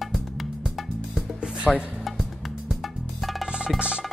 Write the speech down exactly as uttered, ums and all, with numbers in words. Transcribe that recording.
Five, six.